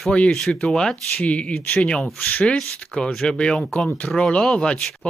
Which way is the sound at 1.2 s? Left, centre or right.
Left.